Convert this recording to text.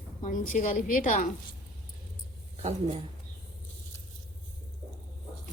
మంచిగా కలిపి. కలుతుందా?